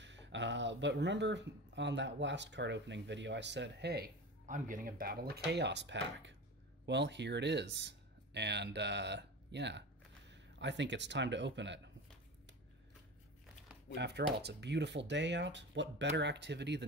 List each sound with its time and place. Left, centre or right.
0.0 s speech: right
13.9 s speech: right